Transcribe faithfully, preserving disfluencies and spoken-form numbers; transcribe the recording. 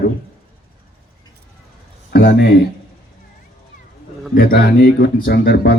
అలానే గత అనేక సందర్భాలు.